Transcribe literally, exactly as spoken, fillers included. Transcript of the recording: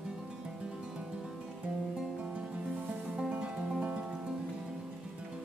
(no speech)